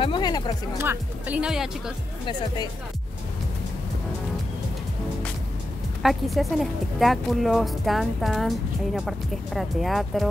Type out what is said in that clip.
Vemos en la próxima. ¡Mua! Feliz Navidad, chicos. Un besote. Aquí se hacen espectáculos, cantan, hay una parte que es para teatro.